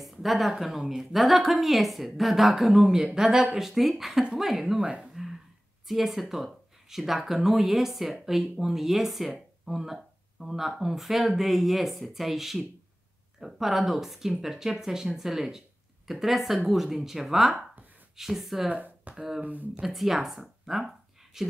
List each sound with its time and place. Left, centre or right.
0.0 s a woman's voice: centre
4.7 s speech: centre
5.1 s a sound: centre
5.9 s speech: centre
18.7 s speech: right
19.1 s a woman's voice: centre
19.4 s speech: right
19.7 s speech: centre